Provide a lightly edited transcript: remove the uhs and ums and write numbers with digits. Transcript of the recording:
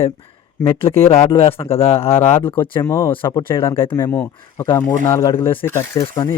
మెట్లకి రాడ్లు వేస్తాం కదా, ఆ రాడ్లకు వచ్చేమో సపోర్ట్ చేయడానికి అయితే మేము ఒక 3-4 అడుగులేసి కట్ చేసుకొని.